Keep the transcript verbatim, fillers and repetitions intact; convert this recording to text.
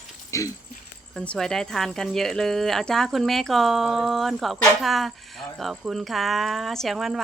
คนสวยได้ทานกันเยอะเลยเอาจ้าคุณแม่ก่อน ขอบคุณค่ะ ขอบคุณค่ะเสียงหวาน